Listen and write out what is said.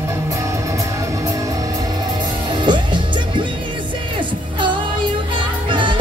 To please is all you ever.